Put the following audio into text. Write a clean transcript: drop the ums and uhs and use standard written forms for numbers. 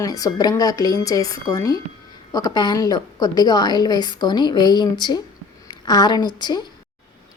శుభ్రంగా క్లీన్ చేసుకొని ఒక ప్యాన్లో కొద్దిగా ఆయిల్ వేసుకొని వేయించి ఆరనిచ్చి.